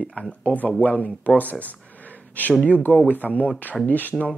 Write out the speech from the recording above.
An overwhelming process. Should you go with a more traditional